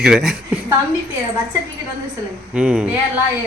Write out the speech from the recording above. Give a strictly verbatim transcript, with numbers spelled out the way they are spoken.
தம்பி பேர் birth certificate வந்து சொல்லுங்க. ம். பேர்லாம்.